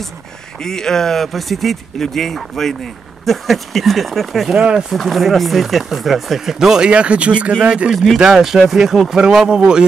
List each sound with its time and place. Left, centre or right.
0.6 s speech: centre
4.6 s speech: centre
4.9 s speech: centre
6.9 s speech: centre
7.9 s speech: centre